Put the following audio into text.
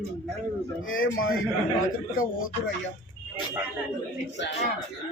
ఏ మా రాత్రిపూట పోతురు అయ్యా.